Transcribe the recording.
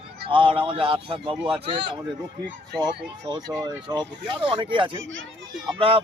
আর আমাদের আরশাদ বাবু আছেন, আমাদের রফিক সভাপতি, আরও অনেকেই আছেন। আমরা।